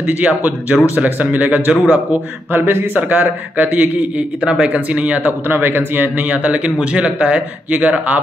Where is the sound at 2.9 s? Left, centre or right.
Right.